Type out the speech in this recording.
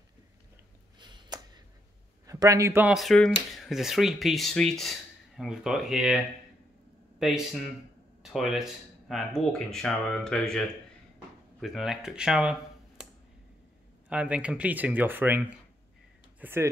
A brand new bathroom with a three-piece suite, and we've got here basin, toilet and walk-in shower enclosure with an electric shower. And then completing the offering, the third